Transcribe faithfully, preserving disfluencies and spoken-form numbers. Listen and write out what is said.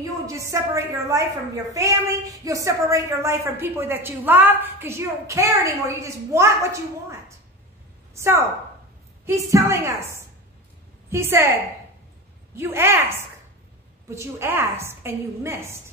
You'll just separate your life from your family. You'll separate your life from people that you love because you don't care anymore. You just want what you want. So, he's telling us, he said, you ask, but you ask and you missed.